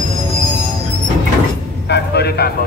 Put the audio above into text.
การบริการ